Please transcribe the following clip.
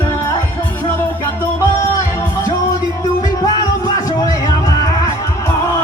শোনাবো গান তোমায়, যদি তুমি ভালোবাসো আমায়।